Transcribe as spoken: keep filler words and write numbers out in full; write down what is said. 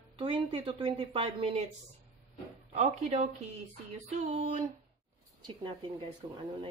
twenty to twenty-five minutes. Okie dokie. See you soon. Check natin, guys, kung ano na.